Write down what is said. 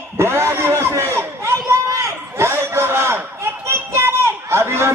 जय आदिवासी, जय जोहार, जय जोहार। एक चाले। आदिवासी।